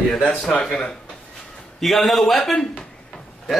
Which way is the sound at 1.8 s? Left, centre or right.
Centre.